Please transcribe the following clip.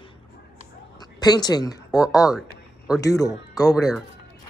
Painting or art or doodle, go over there.